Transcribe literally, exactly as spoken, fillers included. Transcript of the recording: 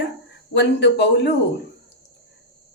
ಒಂದು ಬೌಲು.